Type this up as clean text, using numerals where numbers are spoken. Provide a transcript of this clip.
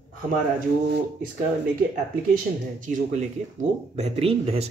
हमारा जो इसका लेके एप्लीकेशन है चीज़ों को लेके वो बेहतरीन रह सके।